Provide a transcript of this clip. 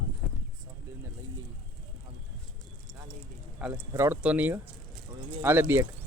સહદેવને લઈ લઈએ. હાલે, રડતો નહીં હો. હાલે બેગ.